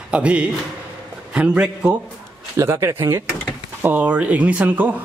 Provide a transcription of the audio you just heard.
अभी hand brake को लगा के रखेंगे और इग्निशन को।